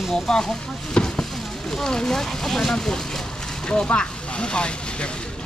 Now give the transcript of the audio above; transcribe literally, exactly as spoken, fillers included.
五百块。五百。五百。